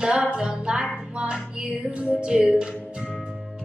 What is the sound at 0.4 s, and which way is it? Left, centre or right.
Music, centre.